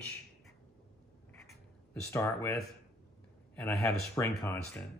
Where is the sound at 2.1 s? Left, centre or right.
Centre.